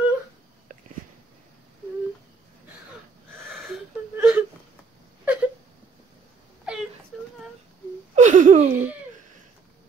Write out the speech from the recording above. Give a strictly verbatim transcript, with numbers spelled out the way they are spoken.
I'm so happy.